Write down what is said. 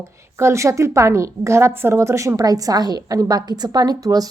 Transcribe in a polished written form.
कलशातील पाणी घरात सर्वत्र शिंपडायचं आहे आणि बाकीचं पाणी तुळस.